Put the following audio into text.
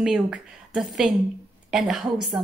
Milk, the thin and wholesome.